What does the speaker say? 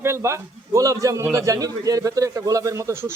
বা গোলাপ জাম আমরা জানি, এর ভেতরে একটা গোলাপের মতো।